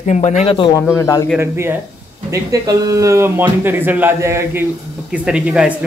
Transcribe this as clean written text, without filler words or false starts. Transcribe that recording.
Ice cream बनेगा तो हम लोग ने डाल के रख दिया है। देखते कल मॉर्निंग तक रिजल्ट आ जाएगा कि किस तरीके का आइसक्रीम।